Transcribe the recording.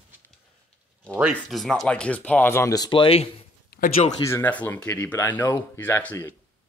Rafe does not like his paws on display. I joke he's a Nephilim kitty, but I know he's actually a